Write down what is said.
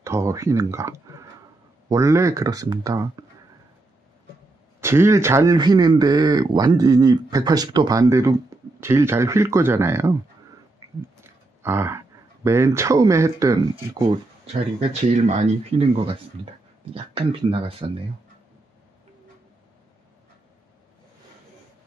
더 휘는가? 원래 그렇습니다. 제일 잘 휘는데 완전히 180도 반대도 제일 잘 휠 거잖아요. 아, 맨 처음에 했던 그 자리가 제일 많이 휘는 것 같습니다. 약간 빗나갔었네요.